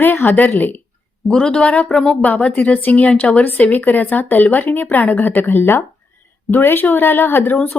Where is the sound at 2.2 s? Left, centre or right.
Centre.